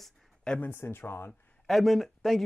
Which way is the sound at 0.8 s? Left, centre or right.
Left.